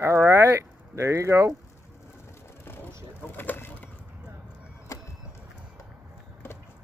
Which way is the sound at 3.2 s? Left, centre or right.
Left.